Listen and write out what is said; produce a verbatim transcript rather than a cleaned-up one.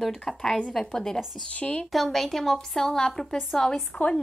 Do Catarse vai poder assistir. Também tem uma opção lá para o pessoal escolher.